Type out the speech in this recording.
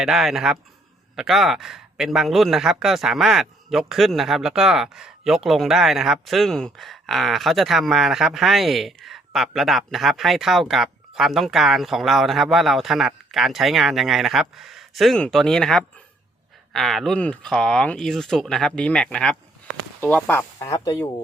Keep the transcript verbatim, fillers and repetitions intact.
ได้นะครับ แล้วก็เป็นบางรุ่นนะครับก็สามารถยกขึ้นนะครับ แล้วก็ยกลงได้นะครับ ซึ่ง เขาจะทำมานะครับให้ปรับระดับนะครับ ให้เท่ากับความต้องการของเรานะครับ ว่าเราถนัดการใช้งานยังไงนะครับ ซึ่งตัวนี้นะครับ รุ่นของ Isuzu นะครับ D-Max นะครับ ตัวปรับนะครับจะอยู่